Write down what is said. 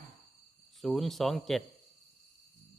027